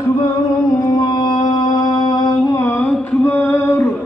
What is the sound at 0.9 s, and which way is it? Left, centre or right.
Music, left.